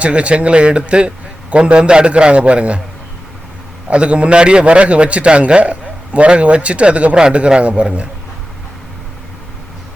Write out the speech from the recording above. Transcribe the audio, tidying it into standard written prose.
வச்சிருக்க செங்கலை எடுத்து கொண்டு வந்து அடுக்குறாங்க பாருங்க. அதுக்கு முன்னாடியே விறகு வச்சுட்டாங்க. விறகு வச்சுட்டு அதுக்கப்புறம் அடுக்குறாங்க பாருங்க.